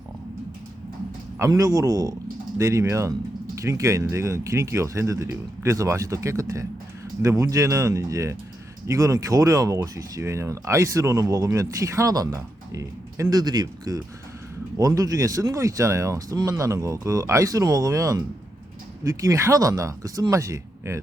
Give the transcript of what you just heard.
압력으로 내리면 기름기가 있는데 이건 기름기가 없어, 핸드드립은. 그래서 맛이 더 깨끗해. 근데 문제는 이제 이거는 겨울에만 먹을 수 있지. 왜냐면 아이스로는 먹으면 티 하나도 안 나. 이 핸드드립 그 원두 중에 쓴 거 있잖아요. 쓴맛 나는 거. 그 아이스로 먹으면 느낌이 하나도 안 나. 그 쓴맛이. 예.